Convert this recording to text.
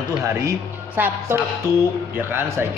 Itu hari Sabtu. Sabtu, ya kan? Saya.